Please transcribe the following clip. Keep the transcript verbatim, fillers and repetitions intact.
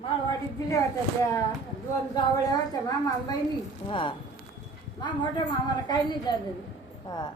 माळवाडीत दिल्या होत्या त्या दोन जावळ्या होत्या मामा बहिणी. हा. मा मोठ्या मामाला काही नाही झालं. हा.